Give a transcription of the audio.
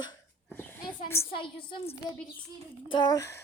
Neyse, sen de sayıyorsun ve birisiyle Tamam.